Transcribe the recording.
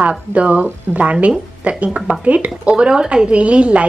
Have the branding, the Inkbucket. Overall, I really like